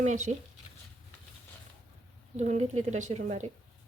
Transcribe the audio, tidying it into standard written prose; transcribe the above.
मी अशी धुवून घेतली तिला चिरून बारीक.